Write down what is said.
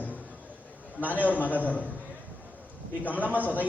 ನಾನೇ ಅವ್ರ ಮಗ ಸರ್. ಈ ಕಮಲಮ್ಮ ಸದಾ.